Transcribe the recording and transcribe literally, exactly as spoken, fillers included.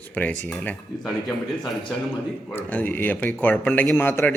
Spray ചെയ്യാം അല്ലേ? ഇത് തളിക്കാൻ പറ്റിയ തളിച്ചാലും മതി, കുഴപ്പമില്ല. അപ്പോൾ ഈ കുഴപ്പമുണ്ടെങ്കിൽ മാത്രം.